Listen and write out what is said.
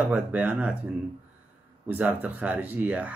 بيانات من وزارة الخارجية.